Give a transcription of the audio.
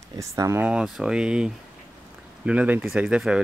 Estamos hoy lunes 26 de febrero.